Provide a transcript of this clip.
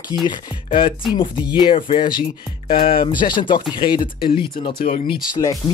Hier Team of the Year versie. 86 rated elite natuurlijk, niet slecht.